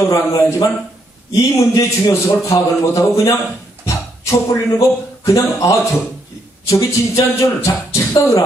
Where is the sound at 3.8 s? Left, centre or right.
Left.